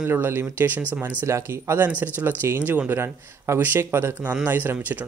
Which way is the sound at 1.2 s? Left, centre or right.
Right.